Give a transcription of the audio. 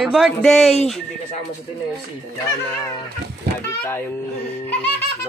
Happy birthday! Hindi kasama sa Tennessee. Sana lagi tayong